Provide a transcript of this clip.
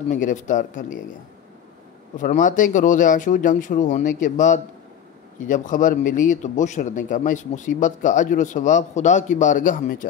में गिरफ़्तार कर लिया गया। और फरमाते हैं कि रोज़ आशूर जंग शुरू होने के बाद जब ख़बर मिली तो बुशर ने कहा, मैं इस मुसीबत का अज्र सवाब खुदा की बारगाह में चाहता।